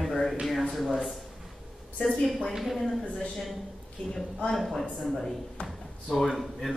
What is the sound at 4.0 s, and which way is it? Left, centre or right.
Speech, left.